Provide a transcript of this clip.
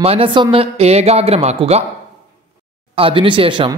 മനസ്സൊന്ന് ഏകാഗ്രമാക്കുക. അതിനുശേഷം.